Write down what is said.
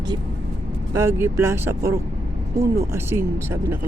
Baguio Plaza, Purok 1, Asin, sabi.